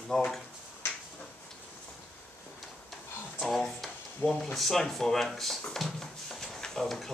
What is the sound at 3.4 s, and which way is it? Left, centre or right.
Speech, centre.